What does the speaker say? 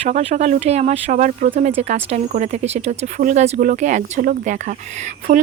সকাল সকাল উঠেই আমার সবার প্রথমে যে কাজটা আমি করে থাকি সেটা হচ্ছে ফুল গাছগুলোকে এক ঝলক দেখা। ফুল।